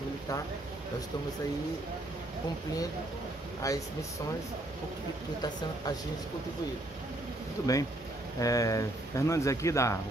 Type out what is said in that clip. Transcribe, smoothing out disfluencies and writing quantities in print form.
Militar, nós estamos aí cumprindo as missões que está sendo a gente contribuído. Muito bem. Fernandes aqui da